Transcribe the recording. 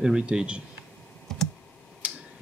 Heritage.